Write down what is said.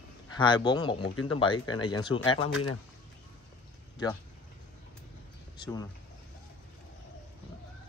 2411987. Cây này dạng xương ác lắm quý anh em. Chưa? Xương này.